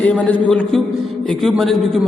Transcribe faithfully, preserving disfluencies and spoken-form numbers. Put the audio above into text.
A minus B whole cube, A cube minus B cube.